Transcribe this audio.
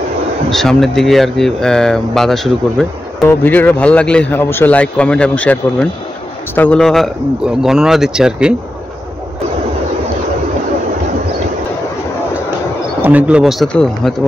সামনের দিকে আর কি বাঁধা শুরু করবে। তো ভিডিওটা ভালো লাগলে অবশ্যই লাইক, কমেন্ট এবং শেয়ার করবেন। বস্তাগুলো গণনা দিচ্ছে আর কি, অনেকগুলো বস্তা তো হয়তো।